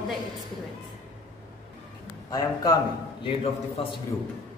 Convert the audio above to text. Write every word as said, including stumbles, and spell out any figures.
The experiments. I am Kami, leader of the first group.